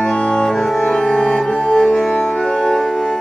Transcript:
(no speech)